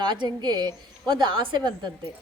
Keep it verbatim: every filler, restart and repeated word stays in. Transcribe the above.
ರಾಜಂಗೆ ಒಂದು ಆಸೆ ಬಂತಂತೆ.